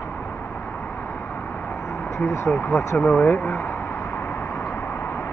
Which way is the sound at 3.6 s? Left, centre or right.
Left.